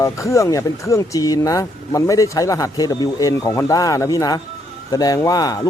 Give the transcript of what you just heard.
เครื่องเนี่ยเป็นเครื่องจีนนะ มันไม่ได้ใช้รหัส KWN ของ Honda นะพี่นะ แสดงว่าลูก